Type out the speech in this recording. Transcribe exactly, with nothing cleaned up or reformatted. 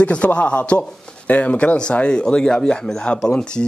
Si kastaba ha ahaato, ma garanaysaay, odaygii Abiy Axmed ahaa ballantii.